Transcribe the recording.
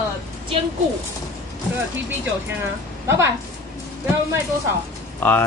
坚固，这个 TB9000啊，老板不要卖多少？啊。